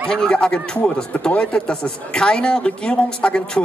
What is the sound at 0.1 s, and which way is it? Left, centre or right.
Speech, centre.